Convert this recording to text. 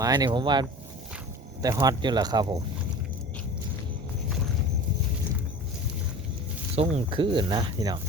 ไม้นี่ผมว่า แต่ฮอตอยู่แหละครับผม ส่งคืนนะพี่น้อง